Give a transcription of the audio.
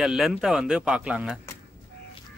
லென்த்தை வந்து பார்க்கலாங்க.